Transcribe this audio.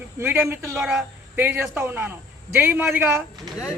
Media మిత్రుల ద్వారా తెలియజేస్తూ ఉన్నాను. జై మాదిగా.